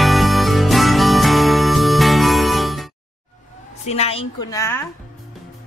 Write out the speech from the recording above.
Sinaing ko na.